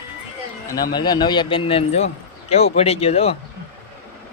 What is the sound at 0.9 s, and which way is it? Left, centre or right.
Speech, centre.